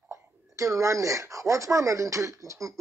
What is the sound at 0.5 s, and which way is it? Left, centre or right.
Speech, right.